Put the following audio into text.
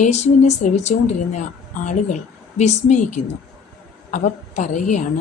യേശുവിനെ ശ്രവിച്ചുകൊണ്ടിരുന്ന ആളുകൾ വിസ്മയിക്കുന്നു. അവർ പറയുകയാണ്.